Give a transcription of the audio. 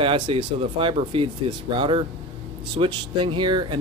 I see. So the fiber feeds this router switch thing here, and